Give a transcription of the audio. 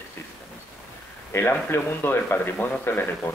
Systems. El amplio mundo del patrimonio se le reconoce.